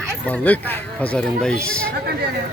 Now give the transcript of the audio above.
Balık pazarındayız.